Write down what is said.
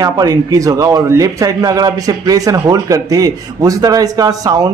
यहाँ पर इंक्रीज होगा। और लेफ्ट साइड में अगर आप इसे press and hold करते हैं उसी तरह इसका साउंड।